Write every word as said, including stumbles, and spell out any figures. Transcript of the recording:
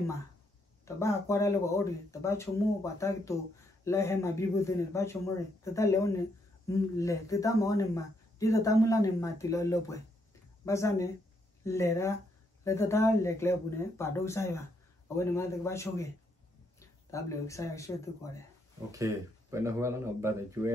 မှာတဘာကွာရလောအော်ဒီတဘာချုံမောဘာတာတူလဲဟဲမှာဘီဘူးတဲ့ဘာချုံမောတတလဲနေလေတတမောနေမှာဒီတတမလာနေမှာတီလလပွေဘာသာနေလေရာလေတတလေကလေဘူးနေပါဒိုဆိုင်ပါအဝဲနေမှာတကဘာချုံကေတဘလဆိုင်ရှက်တူခေါ်တယ် โอเคပနဟွာလောနော်ဘာတဲ့ကျွဲ။